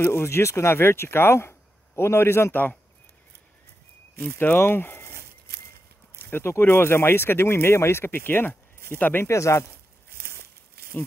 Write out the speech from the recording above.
Os discos na vertical ou na horizontal. Então, eu tô curioso, é uma isca de 1,5, uma isca pequena e tá bem pesado.